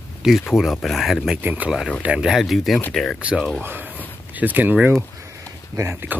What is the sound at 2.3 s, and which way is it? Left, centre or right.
Speech, centre.